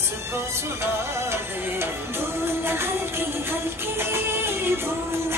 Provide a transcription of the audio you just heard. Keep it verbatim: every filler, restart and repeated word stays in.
को सुना दे। बोल हल्की हल्की बोल।